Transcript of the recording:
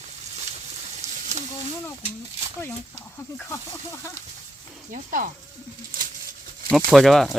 Muab phua rau.